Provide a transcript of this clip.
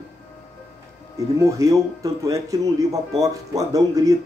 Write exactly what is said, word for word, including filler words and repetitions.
Ele morreu, tanto é que no livro apócrifo Adão grita.